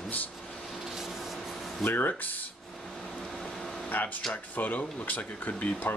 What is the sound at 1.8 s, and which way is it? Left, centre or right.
Speech, left.